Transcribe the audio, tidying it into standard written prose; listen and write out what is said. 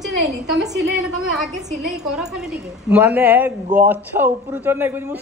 ଯାଇନି, ତମେ ସିଲେଇ, ତମେ ଆଗେ ସିଲେଇ କର ଖାଲି ଟିକେ। ମାନେ ଗଛ ଉପରୁ ଚଢି କହୁଛି ମୁଁ।